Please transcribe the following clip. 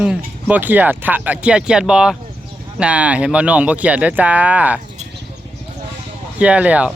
บ่เครียดถ้าเครียดเครียดบ่ น่าเห็นบ่น้องบ่เครียดเด้อจ้า เครียดแล้ว